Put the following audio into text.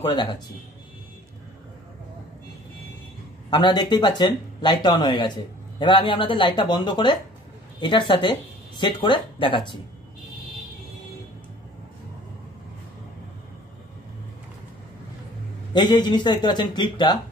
করে দেখাচ্ছি। আপনারা দেখতেই পাচ্ছেন লাইটটা অন হয়ে গেছে। এবার আমি আপনাদের লাইটটা বন্ধ করে এটার সাথে সেট করে দেখাচ্ছি। এই যে জিনিসটা দেখতে পাচ্ছেন ক্লিপটা,